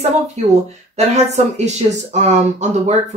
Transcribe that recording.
Some of you that had some issues on the work.